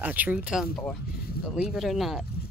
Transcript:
A true tomboy, believe it or not.